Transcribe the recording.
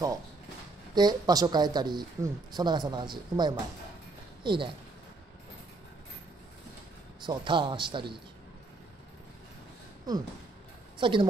そう。で、場所変えたり、うん、そんな感じ、そんな感じ。うまいうまい。いいね。そう、ターンしたり。うん。さっきの。